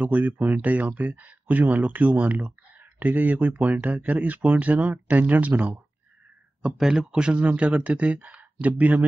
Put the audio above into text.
कोई भी पॉइंट है यहाँ पे, कुछ भी मान लो, क्यू मान लो, ठीक है, ये कोई पॉइंट है, कह रहे इस पॉइंट से ना टेंजेंट्स बनाओ। अब पहले क्वेश्चन में हम क्या करते थे, जब भी हमें